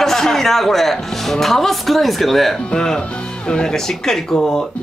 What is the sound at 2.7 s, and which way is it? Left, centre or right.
Speech, centre.